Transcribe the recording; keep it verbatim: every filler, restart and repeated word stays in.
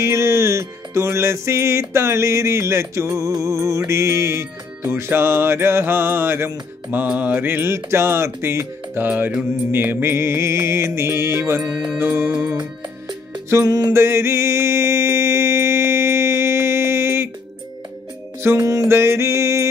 തുളസി തളിരില ചൂടി തുഷാരഹാരം മാറിൽ ചാർത്തി താരുണ്യമേ നീ വന്നു. സുന്ദരി സുന്ദരി.